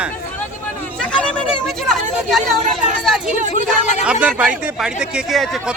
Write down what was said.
যেখানে মিটিং মিছিল। আপনার বাড়িতে কে কে আছে? কত?